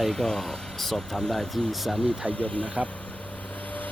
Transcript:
ก็สอบถามได้ที่สถานีไทยยนต์นะครับ